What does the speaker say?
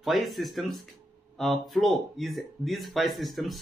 Five systems flow is these five systems.